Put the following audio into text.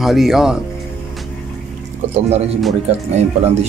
Tanghalian. Gutom na rin si Murikat. Ngayon pa lang din.